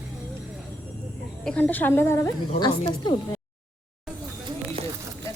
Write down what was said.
এখানটা সামনে দাঁড়াবে, আস্তে আস্তে উঠবে।